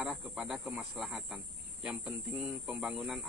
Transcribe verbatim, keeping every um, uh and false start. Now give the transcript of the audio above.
Arah kepada kemaslahatan. Yang penting pembangunan.